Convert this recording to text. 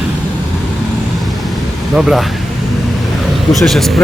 Dobra, muszę się.